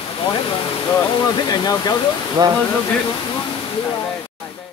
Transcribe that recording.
Có hết rồi. Rồi. Ông thích ảnh nào kéo xuống. Vâng.